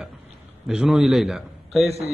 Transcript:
مجنون ليلى. قيس.